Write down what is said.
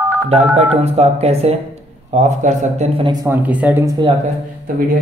तो dial pad tones को आप कैसे ऑफ कर सकते हैं इन्फिनिक्स फ़ोन की सेटिंग्स पे जाकर। तो वीडियो।